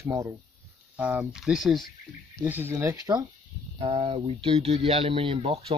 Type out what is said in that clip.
Model. This is an extra. We do the aluminium box.